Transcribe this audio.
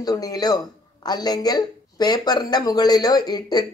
തുണിയിലോ അല്ലെങ്കിൽ പേപ്പറിന്റെ മുകളിലോ ഇട്ടിട്ട്.